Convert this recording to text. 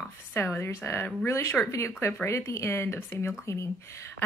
So there's a really short video clip right at the end of Samuel cleaning.